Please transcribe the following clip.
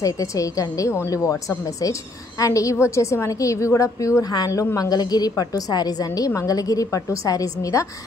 అయితే చేయకండి, only WhatsApp message. And ఇవి వచ్చేసి మనకి ఇవి కూడా ప్యూర్ హ్యాండ్లూమ్ మంగళగిరి పట్టు శారీస్ అండి. మంగళగిరి పట్టు శారీస్ మీద.